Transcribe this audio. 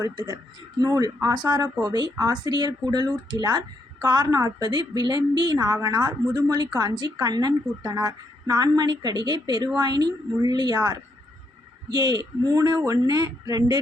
பொருத்துக. நூல் ஆசாரக்கோவை. ஆசிரியர் கூடலூர் கிழார். கார் 40 விளம்பி நாகனார். முதுமொழிக்காஞ்சி கண்ணன் கூத்தனார். நான்மணிக்கடிகை பெருவாயின் முள்ளியார். ஏ 3 1 2.